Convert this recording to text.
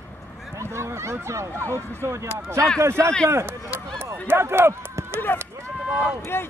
En door, goed zo. Goed gestoord, Jacob. Zakken, zakken! Jacob! Philip! Breed.